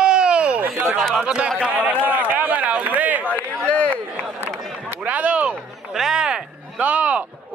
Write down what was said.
¡La cámara, hombre! ¡Jurado! 3, 2,